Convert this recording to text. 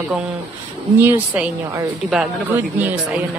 Bagong news sa inyo or 'di ba, good news, ayun na.